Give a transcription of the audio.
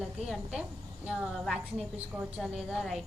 అంటే వ్యాక్సిన్ వేయించుకోవచ్చా లేదా, రైట్.